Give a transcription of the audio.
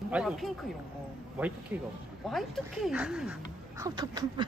아니, 핑크 이런 거. Y2K가 Y2K. 답답해.